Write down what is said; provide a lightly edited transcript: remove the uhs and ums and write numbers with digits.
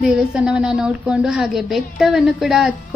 ದೇವಸ್ಥಾನವನ್ನ ನೋಡಿಕೊಂಡು ಹಾಗೆ ಬೆಟ್ಟವನ್ನು ಕೂಡ.